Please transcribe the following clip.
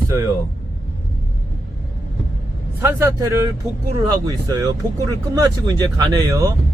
있어요. 산사태를 복구를 하고 있어요. 복구를 끝마치고 이제 가네요.